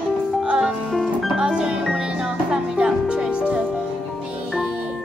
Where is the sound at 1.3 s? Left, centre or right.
Right.